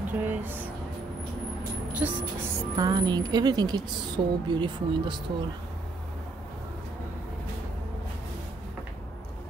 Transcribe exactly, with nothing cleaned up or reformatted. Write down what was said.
Dress. Just stunning. Everything is so beautiful in the store.